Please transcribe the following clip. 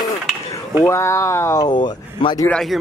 Wow. My dude out here.